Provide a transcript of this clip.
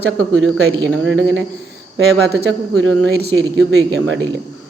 ചക്കക്കുരു ഒക്കെ അരിയണം. അതുകൊണ്ട് ഇങ്ങനെ വേവാത്ത ചക്കക്കുരു ഒന്നും എരിശ്ശേരിക്ക് ഉപയോഗിക്കാൻ പാടില്ല.